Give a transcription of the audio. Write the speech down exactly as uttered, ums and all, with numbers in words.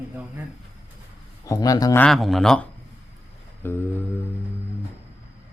ห้องนั้น ห้องนั้นทางหน้าห้องนั้นเนาะ เออ